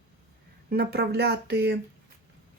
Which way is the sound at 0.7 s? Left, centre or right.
Right.